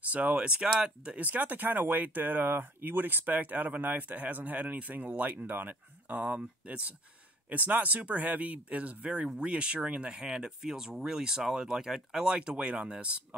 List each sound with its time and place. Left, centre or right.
0.1 s speech: right
1.1 s speech: right